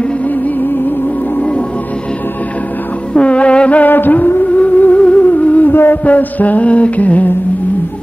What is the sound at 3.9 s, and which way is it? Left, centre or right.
Music, left.